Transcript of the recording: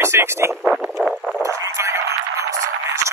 360. There's one thing I love the most, and it's